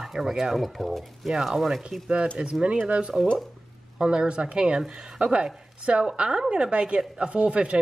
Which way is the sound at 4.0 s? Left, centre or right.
Right.